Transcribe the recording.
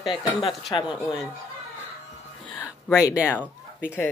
In fact, I'm about to try one on right now because